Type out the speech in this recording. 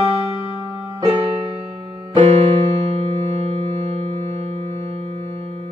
(no speech)